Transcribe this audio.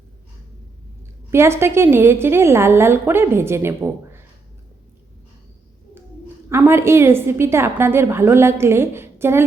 পেঁয়াজটাকে নেড়ে চেড়ে লাল লাল করে ভেজে নেব। আমার এই রেসিপিটা আপনাদের ভালো লাগলে চ্যানেল।